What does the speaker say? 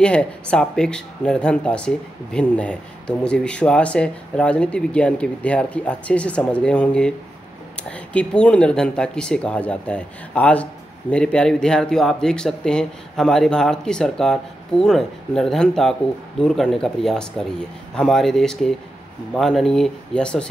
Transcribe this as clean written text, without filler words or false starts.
यह सापेक्ष निर्धनता से भिन्न है। तो मुझे विश्वास है राजनीति विज्ञान के विद्यार्थी अच्छे से समझ गए होंगे कि पूर्ण निर्धनता किसे कहा जाता है। आज मेरे प्यारे विद्यार्थियों, आप देख सकते हैं हमारे भारत की सरकार पूर्ण निर्धनता को दूर करने का प्रयास कर रही है। हमारे देश के माननीय यशस्वी।